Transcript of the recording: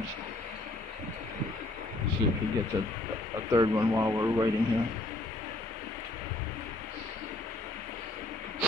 See if he gets a third one while we're waiting here.